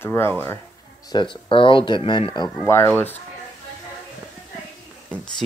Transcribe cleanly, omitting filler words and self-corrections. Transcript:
Thriller, says Earl Dittman of Wireless and